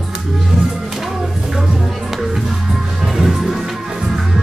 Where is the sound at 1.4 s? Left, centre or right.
Centre.